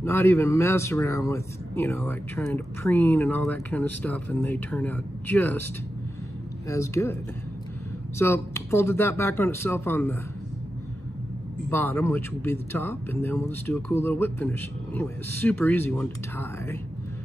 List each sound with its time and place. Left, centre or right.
0.0 s speech: centre
6.7 s speech: centre
8.2 s speech: centre
11.7 s speech: centre